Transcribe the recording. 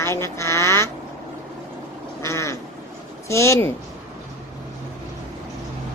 ายนะคะ เช่น